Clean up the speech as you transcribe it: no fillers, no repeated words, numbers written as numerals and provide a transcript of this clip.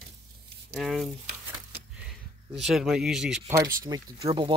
And they said I might use these pipes to make the dribble